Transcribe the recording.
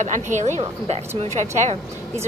I'm Haley, and welcome back to Moon Tribe Tarot. These